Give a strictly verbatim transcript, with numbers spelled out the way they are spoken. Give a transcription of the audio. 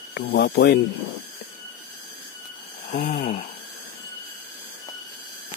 Dua poin. Hmm.